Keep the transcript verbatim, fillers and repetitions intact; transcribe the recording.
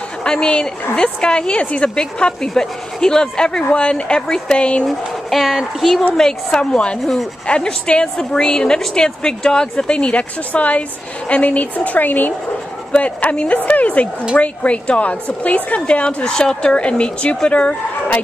I mean, this guy, he is, he's a big puppy, but he loves everyone, everything, and he will make someone who understands the breed and understands big dogs that they need exercise and they need some training. But, I mean, this guy is a great, great dog. So please come down to the shelter and meet Jupiter. I